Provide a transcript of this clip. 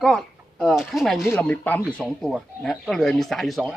ก็ข้างในนี้เรามีปั๊มอยู่ 2 ตัวนะก็เลยมีสายอยู่2